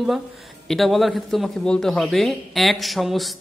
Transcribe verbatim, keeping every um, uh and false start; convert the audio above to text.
এটা বলার ক্ষেত্রে তোমাকে বলতে হবে এক সমস্ত।